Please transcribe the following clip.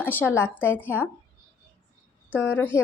अशा लागत आहेत ह्या. तर हे.